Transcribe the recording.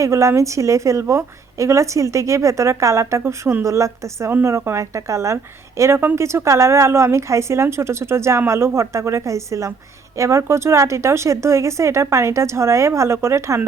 এগুলো আমি ছিলে ফেলবো। এগুলো ছিলতে গিয়ে ভেতরে কালারটা খুব সুন্দর লাগতেছে, অন্যরকম একটা কালার। এরকম কিছু কালারের আলু আমি খাইছিলাম, ছোট ছোট জাম আলু ভর্তা করে খাইছিলাম। এবার কচুর আটিটাও সেদ্ধ হয়ে গেছে, এটার পানিটা ঝরাইয়ে ভালো করে ঠান্ডা।